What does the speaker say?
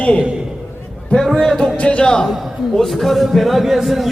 페루의 독재자 오스카르 베나비데스.